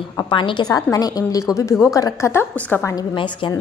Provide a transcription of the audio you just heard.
और पानी के साथ मैंने इमली को भी भिगो कर रखा था, उसका पानी भी मैं इसके अंदर।